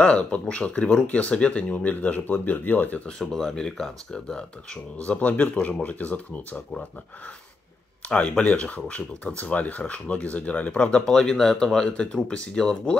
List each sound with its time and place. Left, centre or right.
0.0 s speech: left
3.2 s speech: centre
5.0 s speech: left
8.1 s speech: left
11.1 s speech: centre